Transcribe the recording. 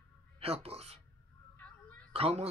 Help us. Comma.